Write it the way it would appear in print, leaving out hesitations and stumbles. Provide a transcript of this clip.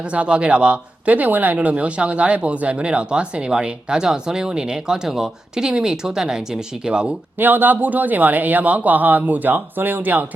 ကစားသွားခဲ့တာပါ။သွေးတင်ဝင်းလိုင်တို့လိုမျိုးရှောင်ကစားတဲ့ပုံစံမျိုးနဲ့တော့သွားဆင်နေပါတယ်။ဒါကြောင့်ဇွန်လင်းဦးအနေနဲ့ကော့ထွန်ကိုထိထိမိမိထိုးတက်နိုင်ခြင်းမရှိခဲ့ပါဘူး။နှစ်ယောက်သားပူးထိုးချိန်မှာလည်းအရန်ပေါင်းကွာဟာမှုကြောင့်ဇွန်လင်းဦးတယောက်